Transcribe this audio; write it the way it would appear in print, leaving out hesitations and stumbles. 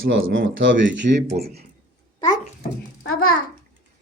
Lazım ama tabii ki bozuk. Bak baba.